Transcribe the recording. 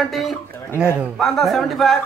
Panda 75.